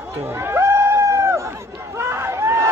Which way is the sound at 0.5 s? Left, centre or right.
Right.